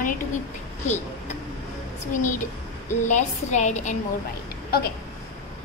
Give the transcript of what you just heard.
Want it to be pink, so we need less red and more white. Okay.